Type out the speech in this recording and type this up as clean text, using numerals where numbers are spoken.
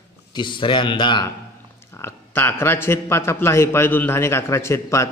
तिसऱ्यांदा. आता 11/5 आपला आहे, 5 2 10 1 11/5.